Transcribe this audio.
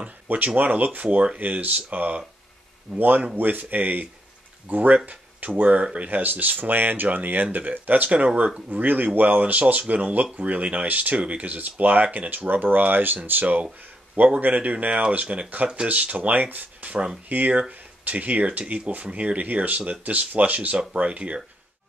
What you want to look for is one with a grip to where it has this flange on the end of it. That's going to work really well, and it's also going to look really nice too because it's black and it's rubberized. And so what we're going to do now is going to cut this to length from here to here to equal from here to here so that this flushes up right here.